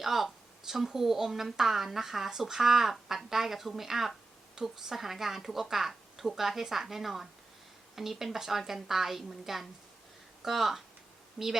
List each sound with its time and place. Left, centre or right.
0.0 s speech: centre
11.4 s speech: centre